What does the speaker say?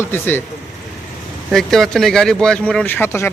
চলতেছে। দেখতে পাচ্ছেন এই গাড়ির বয়স মোটামুটি 27।